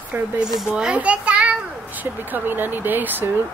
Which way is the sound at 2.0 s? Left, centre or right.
Right.